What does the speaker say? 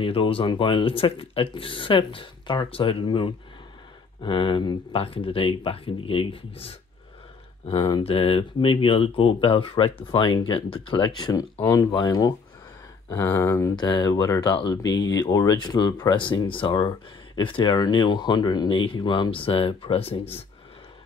Of those on vinyl, except Dark Side of the Moon, back in the day, back in the 80s. And maybe I'll go about rectifying getting the collection on vinyl, and whether that'll be original pressings or if they are new 180 grams pressings.